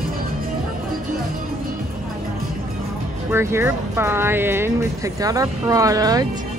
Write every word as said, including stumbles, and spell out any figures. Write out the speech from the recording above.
We're here buying. We've picked out our product.